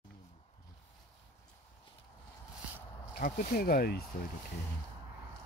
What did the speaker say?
다 끝에가 있어 이렇게.